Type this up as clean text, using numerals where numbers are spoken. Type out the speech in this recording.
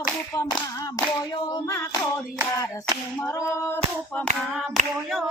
રૂપમાં મોયો માં ખોડિયાર, સુમરો રૂપમાં મોયો.